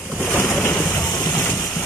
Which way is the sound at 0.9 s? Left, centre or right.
Left.